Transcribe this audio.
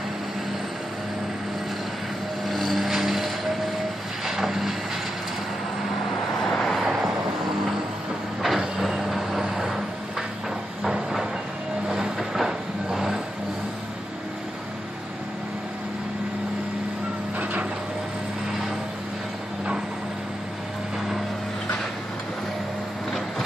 (no speech)